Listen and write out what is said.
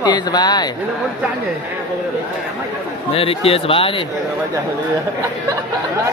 ជាសបាយ នេះមុនចាញ់ហី នេះរីកជាសបាយនេះ។